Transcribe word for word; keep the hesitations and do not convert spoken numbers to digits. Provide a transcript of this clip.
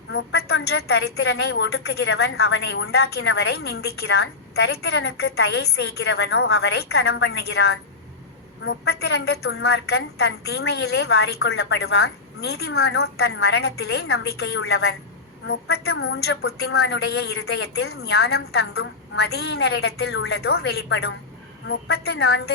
முப்பத்தொன்று தரித்திரனை ஒடுக்குகிறவன் அவனை உண்டாக்கினவரை நிந்திக்கிறான், தரித்திரனுக்கு தயை செய்கிறவனோ அவரை கனம்பண்ணுகிறான். முப்பத்திரண்டு துன்மார்க்கன் தன் தீமையிலே வாரிக்கொள்ளப்படுவான், நீதிமானோ தன் மரணத்திலே நம்பிக்கையுள்ளவன். முப்பத்து மூன்று புத்திமானுடைய இருதயத்தில் ஞானம் தங்கும், மதியீனரிடத்தில் உள்ளதோ வெளிப்படும். முப்பத்து நான்கு.